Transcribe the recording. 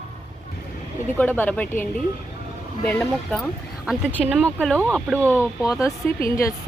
ఇది కూడా బరబటి అండి, బెండ మొక్క. అంత చిన్న మొక్కలో అప్పుడు పూత వస్తే పింజ.